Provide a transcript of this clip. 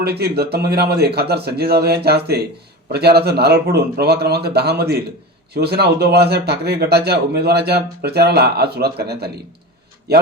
येथील दत्त मंदिरामध्ये खासदार संजय जाधव यांच्या हस्ते प्रचाराचं नारळ फोडून प्रभाग क्रमांक 10 मधील शिवसेना उद्धव बाळासाहेब ठाकरे गटाच्या उमेदवाराच्या प्रचाराला आज सुरुवात करण्यात आली.